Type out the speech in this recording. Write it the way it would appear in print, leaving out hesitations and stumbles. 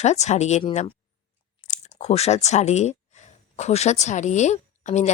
ছাড়িয়ে নিলাম। খোসা ছাড়িয়ে আমি।